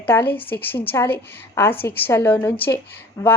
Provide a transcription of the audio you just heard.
పెట్టాలి, శిక్షించాలి. ఆ శిక్షలో నుంచి.